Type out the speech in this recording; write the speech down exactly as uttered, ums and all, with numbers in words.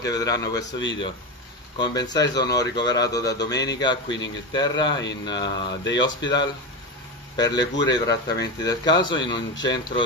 Che vedranno questo video. Come ben sai, sono ricoverato da domenica qui in Inghilterra in uh, Day Hospital per le cure e i trattamenti del caso in un centro.